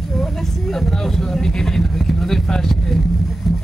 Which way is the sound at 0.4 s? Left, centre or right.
Centre.